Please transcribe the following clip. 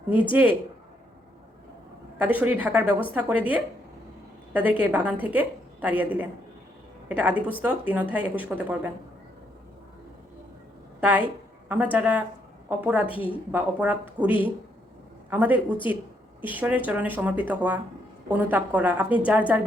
নিজে তাদের শরীর ঢাকার ব্যবস্থা করে দিয়ে তাদেরকে বাগান থেকে তাড়িয়ে দিলেন। এটা আদিপুস্তক 3 অধ্যায় 21 পদে পড়বেন। তাই আমরা যারা অপরাধী বা অপরাধ করি, আমাদের উচিত ঈশ্বরের চরণে সমর্পিত হওয়া, অনুতাপ করা। আপনি যার যার